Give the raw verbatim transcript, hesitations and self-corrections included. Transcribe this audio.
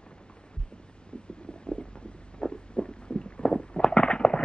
(no speech)